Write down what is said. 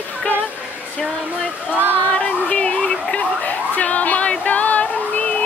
Cea mai harnică, cea mai darnică.